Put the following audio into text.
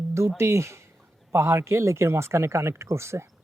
দুটি পাহাড়কে লেকের মাঝখানে কানেক্ট করছে।